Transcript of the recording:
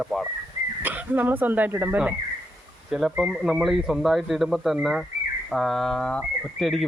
പാടാണ്. നമ്മൾ സ്വന്തമായിട്ട് ഇടുമ്പോൾ അല്ലേ? ചിലപ്പം നമ്മൾ ഈ സ്വന്തമായിട്ട് ഇടുമ്പോൾ തന്നെ ഒറ്റയടിക്ക്.